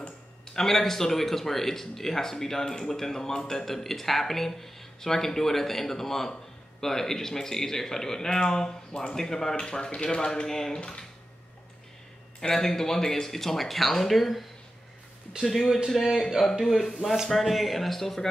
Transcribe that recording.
I mean, I can still do it because it has to be done within the month that it's happening. So I can do it at the end of the month, but it just makes it easier if I do it now while I'm thinking about it before I forget about it again. And I think the one thing is it's on my calendar to do it today, do it last Friday, and I still forgot.